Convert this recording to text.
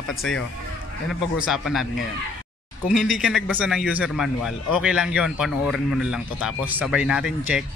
Dapat sa'yo. Yan ang pag-uusapan natin ngayon. Kung hindi ka nagbasa ng user manual, okay lang yon, panoorin mo na lang to tapos sabay natin check.